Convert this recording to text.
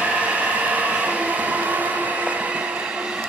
(no speech)